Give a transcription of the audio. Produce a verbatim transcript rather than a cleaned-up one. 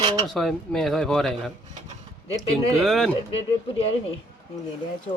ซอยแม่ซอยพ่อได้ครับ เด็ดเป็น เก่งเกิน เด็ดเด็ดผู้เดียวเลยนี่นี่นี่เดี๋ยวโชว์